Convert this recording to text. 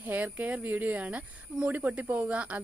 Hair care video ആണ്. മുടി പൊട്ടിപ്പോവുക,